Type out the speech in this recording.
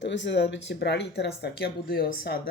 To wy sobie zaraz będziecie brali. I teraz tak, ja buduję osadę.